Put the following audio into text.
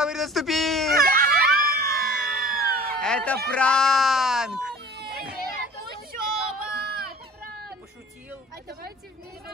Наступил! Это пранк! Ты пошутил? А давайте вместе.